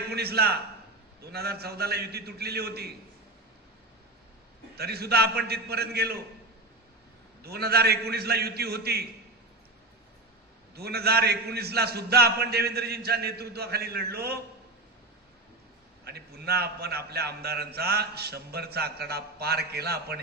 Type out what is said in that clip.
2019ला, 2014ला युती तुटलेली होती, तरी सुद्धा आपण तिथपर्यंत गेलो. 2019ला युती होती, 2019ला सुद्धा आपण देवेंद्रजींच्या नेतृत्वाखाली लढलो आणि पुन्हा आपण आपल्या आमदारांचा 100चा आकडा पार केला आपण.